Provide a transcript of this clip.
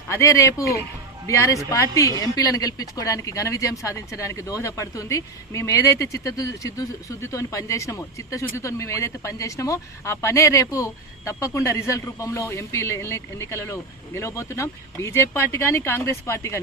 అదే రేపు BRS party ఎంపీలను గెలిపించుకోవడానికి, ఘన విజయం సాధించడానికి దోహదపడుతుంది. మేము ఏదైతే చిత్తశుద్ధితో పనిచేసినామో, మేము ఏదైతే పనిచేసినామో ఆ పనే రేపు తప్పకుండా రిజల్ట్ రూపంలో ఎంపీల ఎన్నికలలో గెలవబోతున్నాం. బీజేపీ పార్టీ కానీ కాంగ్రెస్ పార్టీ కానీ.